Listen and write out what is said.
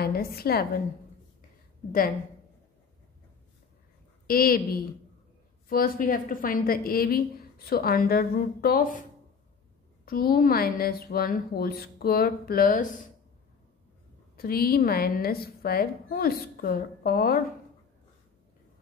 Minus 11. Then AB. First we have to find the AB. So under root of 2 minus 1 whole square plus 3 minus 5 whole square, or